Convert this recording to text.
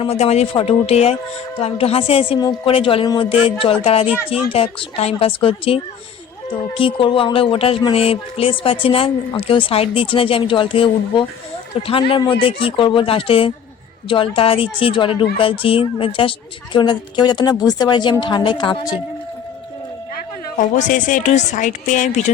মধ্যে আমার যদি ফটো উঠে যায়, তো আমি একটু হাসি হাসি মুখ করে জলের মধ্যে জল তাড়া দিচ্ছি, যা টাইম পাস করছি। তো কী করবো, আমাকে ওটার মানে প্লেস পাচ্ছি না, কেউ সাইড দিচ্ছে না যে আমি জল থেকে উঠবো। তো ঠান্ডার মধ্যে কী করবো, লাস্টে জল তাড়া দিচ্ছি, জলে ডুব গালছি, জাস্ট কেউ না কেউ যাতে না বুঝতে পারে যে আমি ঠান্ডায় কাঁপছি। অবশেষে একটু সাইড পেয়ে আমি পিছন।